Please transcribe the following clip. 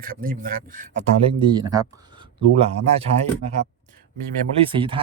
ขับนิ่มนะครับ อัตราเร่งดีนะครับหรูหราน่าใช้นะครับ มี memory seat.